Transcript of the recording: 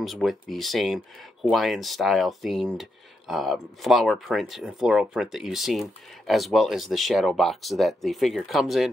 With the same Hawaiian style themed flower print and floral print that you've seen, as well as the shadow box that the figure comes in.